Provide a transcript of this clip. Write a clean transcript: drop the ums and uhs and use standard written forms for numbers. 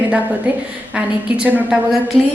मी दाखवते. आणि किचन ओटा बघा क्लीन.